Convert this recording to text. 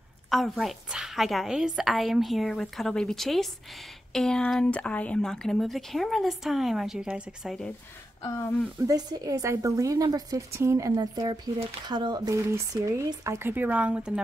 All right, hi guys. I am here with Cuddle Baby Chase, and I am not going to move the camera this time. Aren't you guys excited? This is, I believe, number 15 in the Therapeutic Cuddle Baby series. I could be wrong with the